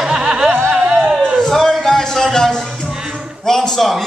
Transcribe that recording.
Sorry guys, sorry guys. Wrong song.